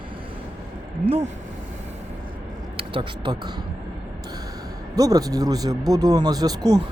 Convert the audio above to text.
Ну, так що так. Добре тоді, друзі, буду на зв'язку.